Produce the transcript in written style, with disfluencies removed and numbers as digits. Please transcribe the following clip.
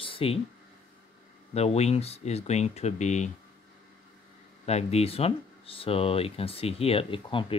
See, the wings is going to be like this one. So you can see here a complete.